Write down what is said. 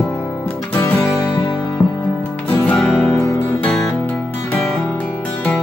(no speech)